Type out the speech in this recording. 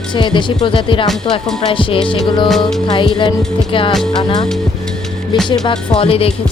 দেশি প্রজাতির আম তো এখন প্রায় শেষ, এগুলো থাইল্যান্ড থেকে আনা। বেশিরভাগ ফলই দেখেছি।